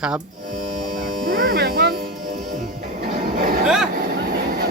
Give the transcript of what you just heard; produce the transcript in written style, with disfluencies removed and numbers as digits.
ครับ เฮ้ยเบิ่ง เฮ้ย